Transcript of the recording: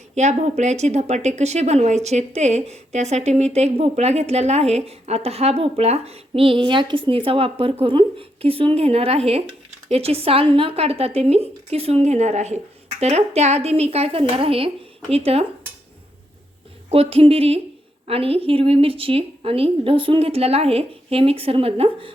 या भोपळ्याचे धपाटे कसे बनवायचे ते, त्यासाठी मी ते एक भोपळा घेतलेला आहे. आता हा भोपळा मी या किसणीचा वापर करून किसून घेणार आहे. याची साल न काढता ते मी किसून घेणार आहे. तर त्याआधी मी काय करणार आहे, इथं कोथिंबिरी आणि हिरवी मिरची आणि लसूण घेतलेला आहे, हे मिक्सरमधनं.